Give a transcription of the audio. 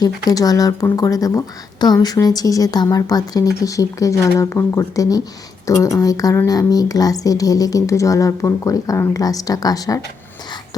শিবকে জল অর্পণ করে দেবো। তো আমি শুনেছি যে তামার পাত্রে নাকি শিবকে জল অর্পণ করতে নেই, তো এই কারণে আমি গ্লাসে ঢেলে কিন্তু জল অর্পণ করি, কারণ গ্লাসটা কাঁসার। তো।